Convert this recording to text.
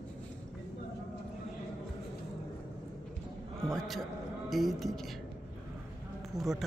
ও আচ্ছা, এইদিকে পুরোটা।